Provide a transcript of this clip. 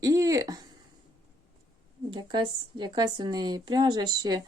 І якась у неї пряжа ще.